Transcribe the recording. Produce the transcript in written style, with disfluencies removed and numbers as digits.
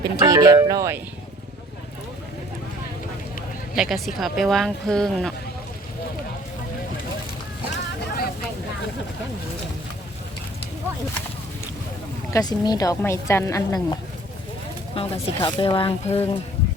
เป็นที่เรียบร้อย แล้วก็สิเข้าไปวางเพลิงเนาะ ก็สิมีดอกไม้จันทน์อันหนึ่ง เอาก็สิเข้าไปวางเพลิง